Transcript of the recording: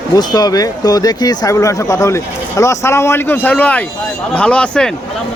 বুঝতে হবে। তো দেখি সাইবুল ভাইয়ের সাথে কথা বলি। হ্যালো, আসসালামু আলাইকুম সাইবুল ভাই, ভালো আছেন?